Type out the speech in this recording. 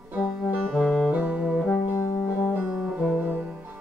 (no speech)